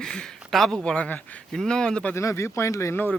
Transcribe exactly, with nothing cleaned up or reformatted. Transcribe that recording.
டாப்புக்கு போகலாங்க. இன்னும் வந்து பார்த்தீங்கன்னா வியூ பாயிண்டில் இன்னும் ஒரு.